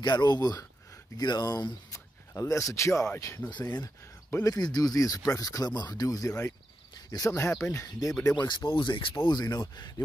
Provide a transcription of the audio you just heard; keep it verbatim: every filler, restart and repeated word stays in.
Got over to get a, um, a lesser charge, you know what I'm saying? But look at these dudes, these Breakfast Club dudes there, right? If something happened, they, they want to expose it, expose it, you know. They